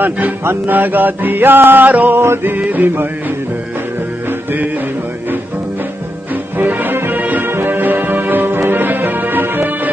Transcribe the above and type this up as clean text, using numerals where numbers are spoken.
Annaga diyaaro diidi mayne, diidi mayne.